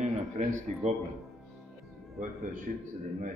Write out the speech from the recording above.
На френски гобелен, който е шит 17.